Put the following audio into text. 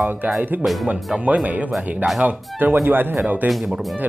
cái thiết bị của mình trông mới mẻ và hiện đại hơn. Trên One UI thế hệ đầu tiên thì một trong những thay